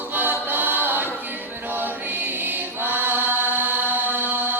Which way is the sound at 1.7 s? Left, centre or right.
Right.